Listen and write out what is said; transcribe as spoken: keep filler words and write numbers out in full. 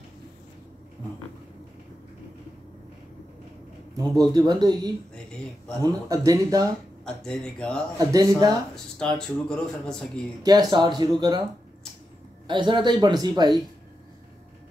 हाँ। हून बोलती बंद होई गई। नहीं नहीं। हून अद्धे नहीं दा। अद्धे निगाह। अद्धे नहीं दा। स्टार्ट शुरू करो, फिर मैं सकी। क्या स्टार्ट शुरू करा? ऐसा तो ही बनसी भाई।